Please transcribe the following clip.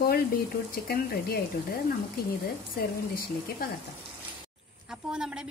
ഇപ്പോൾ beetroot chicken ready ആയിട്ടുണ്ട്. നമുക്കിനി ഇത് സെർവിങ് ഡിഷിലേക്ക് പകർത്താം. അപ്പോൾ നമ്മുടെ